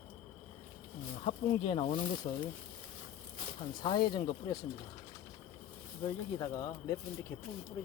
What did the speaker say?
합봉지에 나오는 것을 한 4회 정도 뿌렸습니다. 이걸 여기다가 몇 번 이렇게 뿌려.